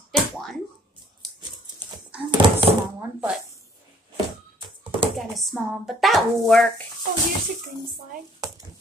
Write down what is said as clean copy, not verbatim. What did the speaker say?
Big one. I got a small one, but I got a small, but that will work. Oh, here's a green slide.